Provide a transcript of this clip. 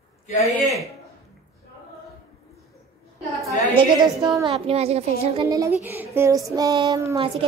क्या ये? देखिए दोस्तों, मैं अपनी मासी का फेशियल करने लगी। फिर उसमें मासी के।